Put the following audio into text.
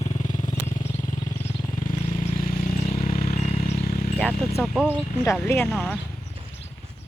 Giá tôi cho bố đã liền nó.